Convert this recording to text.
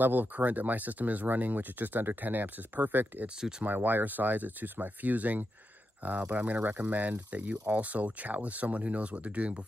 Level of current that my system is running, which is just under 10 amps, is perfect. It suits my wire size, it suits my fusing, but I'm going to recommend that you also chat with someone who knows what they're doing.